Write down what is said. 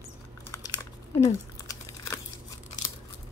Who knows?